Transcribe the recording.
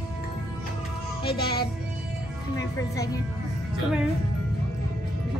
Hey, Dad. Come here for a second. Come here.